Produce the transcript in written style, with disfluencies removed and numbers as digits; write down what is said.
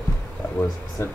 That was sent.